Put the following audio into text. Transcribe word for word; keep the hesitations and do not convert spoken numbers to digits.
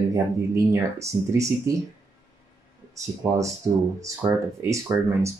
We have the linear eccentricity. It's equals to square root of a squared minus